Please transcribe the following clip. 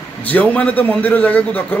ଯେଉଁମାନେ ତ ମନ୍ଦିର ଜାଗାକୁ ଦଖଲ।